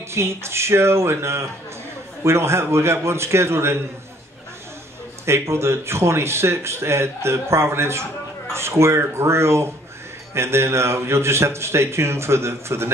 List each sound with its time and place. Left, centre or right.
0.1 s a man's voice: right
5.2 s a man's voice: right